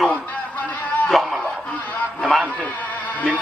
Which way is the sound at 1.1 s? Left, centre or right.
Centre.